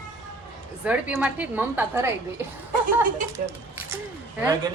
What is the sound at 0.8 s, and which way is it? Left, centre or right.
A woman's voice, centre.